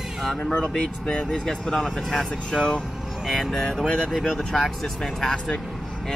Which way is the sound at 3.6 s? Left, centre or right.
Centre.